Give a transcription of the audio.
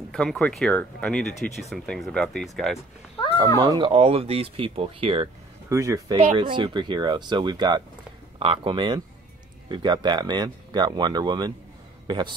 Come quick here. I need to teach you some things about these guys. Oh. Among all of these people here, who's your favorite superhero? Batman. So we've got Aquaman, we've got Batman, we've got Wonder Woman, we have